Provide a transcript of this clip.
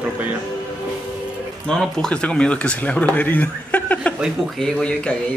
Atropella. No, no pujes, tengo miedo que se le abra la herida. Hoy pujé, güey, hoy cagué.